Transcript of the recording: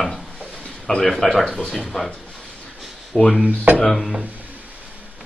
Also der Freitagsbus jedenfalls. Und